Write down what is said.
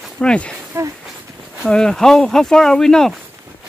Right. How far are we now?